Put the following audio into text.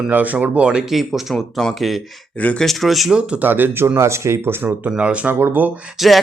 নিয়ে আলোচনা করবো। অনেকেই এই প্রশ্নের উত্তর আমাকে রিকোয়েস্ট করেছিল, তো তাদের জন্য আজকে এই প্রশ্নের উত্তর নিয়ে আলোচনা করব। যেটা।